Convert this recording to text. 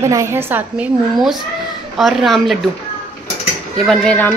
बनाए हैं साथ में मोमोज और राम लड्डू। ये बन रहे हैं राम।